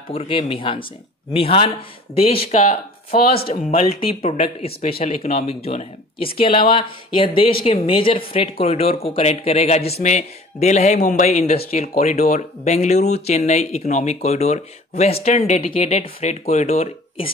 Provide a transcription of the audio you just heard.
नागपुर के मिहान से। मिहान देश का first multi product special economic zone है। इसके अलावा यह देश के major freight corridor को कनेक्ट करेगा, जिसमें Delhi Mumbai industrial corridor, Bengaluru Chennai economic corridor, western dedicated freight corridor,